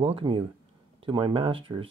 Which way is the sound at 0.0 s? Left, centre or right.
Centre.